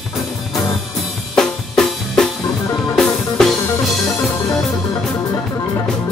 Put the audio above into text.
(no speech)